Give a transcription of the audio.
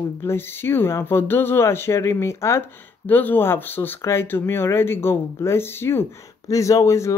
Will bless you. And for those who are sharing me out, those who have subscribed to me already, God will bless you. Please always.